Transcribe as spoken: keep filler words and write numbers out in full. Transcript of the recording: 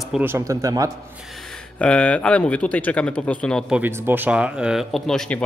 Poruszam ten temat. Ale mówię, tutaj czekamy po prostu na odpowiedź z Boscha odnośnie.